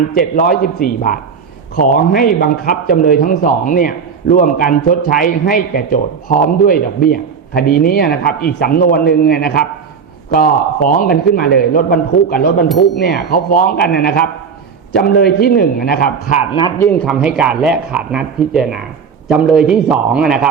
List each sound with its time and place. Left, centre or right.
0.1 s speech: left
16.6 s speech: centre